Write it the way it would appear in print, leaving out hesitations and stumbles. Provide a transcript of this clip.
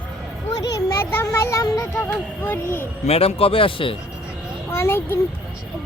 পড়ি, ম্যাডাম আইলে আমরা তখন পড়ি। ম্যাডাম কবে আসে? অনেকদিন।